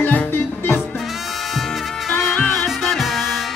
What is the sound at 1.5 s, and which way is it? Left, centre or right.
Music, centre.